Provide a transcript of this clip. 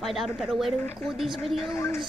Find out a better way to record these videos.